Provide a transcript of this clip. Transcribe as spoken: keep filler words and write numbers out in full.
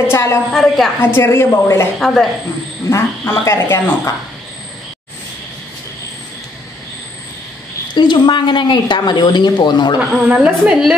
വെച്ചാലോ? അരയ്ക്കാം. ആ ചെറിയ ബൗളിലെ. അതെ. എന്നാ നമുക്ക് അരയ്ക്കാൻ നോക്കാം. ഇത് ചുമ്മാ അങ്ങനെ അങ്ങ് ഇട്ടാ മതി, ഒതുങ്ങി പോന്നോളും. നല്ല സ്മെല്ല്.